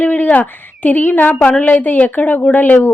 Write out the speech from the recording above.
విడిగా తిరిగిన పనులైతే ఎక్కడ కూడా లేవు.